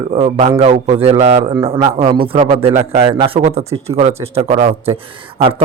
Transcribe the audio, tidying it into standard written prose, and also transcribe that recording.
ভাঙ্গা উপজেলার মথুরাবাদ এলাকায় নাশকতা সৃষ্টি করার চেষ্টা করা হচ্ছে। আর।